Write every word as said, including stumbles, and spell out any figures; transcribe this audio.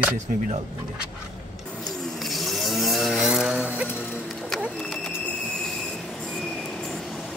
इसे इसमें भी डाल देंगे।